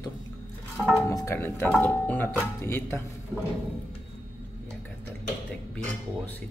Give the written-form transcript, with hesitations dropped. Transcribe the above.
Estamos calentando una tortillita. Y acá está el bistec bien jugosito.